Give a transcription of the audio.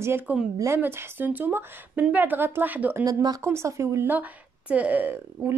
ديالكم بلا ما تحسوا نتوما. من بعد غتلاحظوا ان دماغكم صافي ولا.